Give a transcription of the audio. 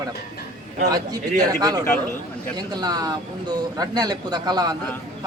ಅಜ್ಜಿ ಪಿಜ್ಜರ ಕಾಲೋಡು ಎಂಕಲ್ನ ಒಂದು ರಡ್ನೆ ಲೆಪ್ಪುದ ಕಲಾ ಅಂದ್.